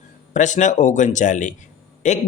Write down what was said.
પ્રશ્ન 39. એક.